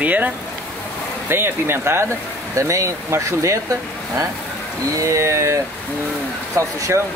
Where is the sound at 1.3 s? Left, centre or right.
Right.